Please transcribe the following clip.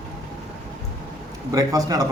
ബ്രേക്ക്ഫാസ്റ്റിന്.